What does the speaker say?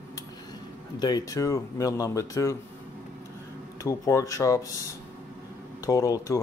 Day 2, meal number 2. 2 pork chops, total